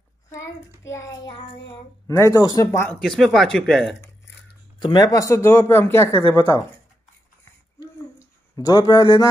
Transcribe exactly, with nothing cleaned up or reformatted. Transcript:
नहीं तो उसमें किसमें पाँच रुपया है? तो मेरे पास तो दो रुपये, हम क्या करें बताओ? दो रुपया लेना।